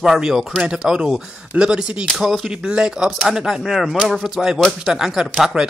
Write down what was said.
Wario, Grand Theft Auto, Liberty City, Call of Duty Black Ops, Undead Nightmare, Modern Warfare 2, Wolfenstein, Uncut, Far Cry.